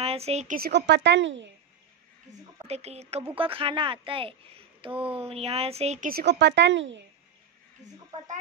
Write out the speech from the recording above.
से किसी को पता नहीं है, किसी को पता कि कबू का खाना आता है तो यहाँ से किसी को पता नहीं है, किसी को पता।